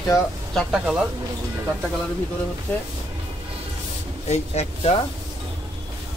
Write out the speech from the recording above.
এটা চারটা কালার, চারটা কালারের ভিতরে হচ্ছে এই একটা।